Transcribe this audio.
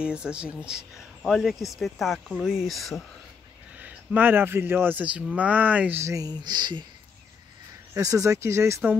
Gente. Olha que espetáculo isso. Maravilhosa demais, gente. Essas aqui já estão